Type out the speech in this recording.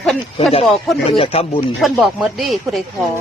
เพิ่นบอกคน เพิ่นอยากทำบุญ เพิ่นบอกหมดดิผู้ใดขอ